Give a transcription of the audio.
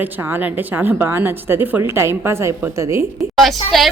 చాలా అంటే చాలా బాగా నచ్చుతుంది. Full time pass అయిపోతుంది. First time.